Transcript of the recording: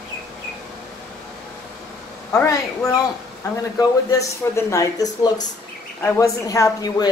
All right, well, I'm going to go with this for the night. This looks, I wasn't happy